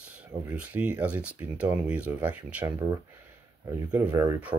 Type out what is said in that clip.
Obviously, as it's been done with a vacuum chamber, you've got a very